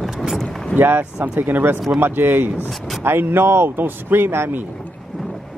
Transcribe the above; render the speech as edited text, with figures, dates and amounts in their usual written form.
Yes, I'm taking a risk with my J's. I know, don't scream at me.